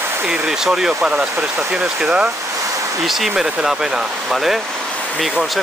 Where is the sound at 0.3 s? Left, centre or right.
Centre.